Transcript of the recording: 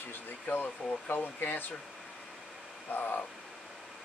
Is the color for colon cancer.